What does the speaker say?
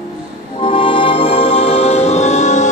(no speech)